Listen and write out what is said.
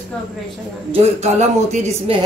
का ऑपरेशन है। जो कलम होती है जिसमें।